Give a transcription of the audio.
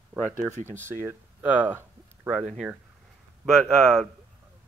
Right there, if you can see it, right in here. But